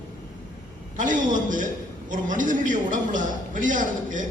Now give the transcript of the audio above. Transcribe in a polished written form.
கழிவு வந்து ஒரு மனிதனுடைய உடம்புல வெளியாகிறதுக்கு.